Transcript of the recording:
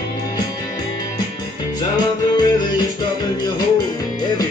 Sound of the river, you stop and you hold every.